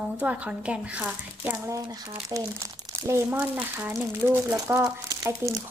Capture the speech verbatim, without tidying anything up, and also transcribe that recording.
จังหวัดขอนแก่นค่ะ อย่างแรกนะคะเป็นเลมอนนะคะหนึ่งลูกแล้วก็ไอติม